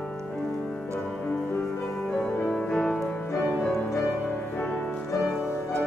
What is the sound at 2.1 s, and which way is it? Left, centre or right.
Music, centre.